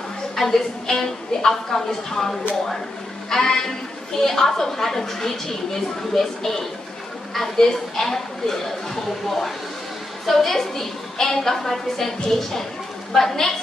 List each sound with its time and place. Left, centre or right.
0.4 s a woman's voice: centre